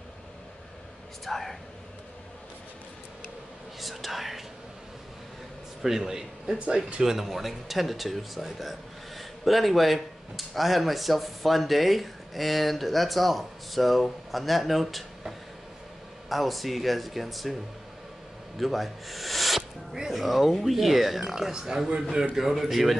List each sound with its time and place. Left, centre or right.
1.2 s speech: centre
3.8 s speech: centre
5.8 s speech: centre
16.3 s speech: centre
18.6 s speech: centre
22.3 s speech: centre